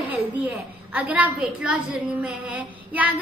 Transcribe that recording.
Healthy है। अगर आप weight loss journey में हैं या अगर